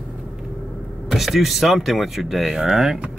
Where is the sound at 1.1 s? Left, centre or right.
Centre.